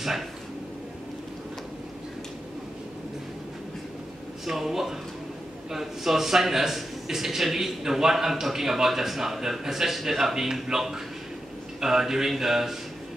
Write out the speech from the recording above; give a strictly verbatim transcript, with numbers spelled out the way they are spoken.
Slide. So what? Uh, so sinus is actually the one I'm talking about just now, the passage that are being blocked uh, during the.